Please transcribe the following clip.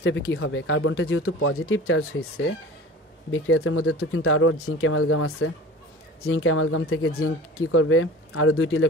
স্টেপে কী হবে? কার্বনটা যেহেতু পজিটিভ চার্জ হয়েছে, বিক্রিয়াতের মধ্যে তো কিন্তু আরও জিঙ্ক অ্যামালগাম আছে। জিঙ্ক অ্যামালগাম থেকে জিঙ্ক কী করবে? আরও দুইটি।